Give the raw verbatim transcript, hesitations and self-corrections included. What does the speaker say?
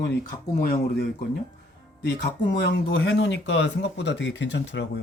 이 각구 모양으로 되어 있거든요. 근데 이 각구 모양도 해놓으니까 생각보다 되게 괜찮더라고요.